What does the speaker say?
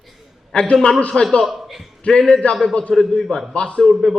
একজন মানুষ হয়তো ট্রেনে যাবে বছরে দুইবার, বাসে উঠবে।